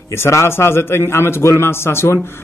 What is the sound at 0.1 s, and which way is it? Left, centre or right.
A man's voice, left.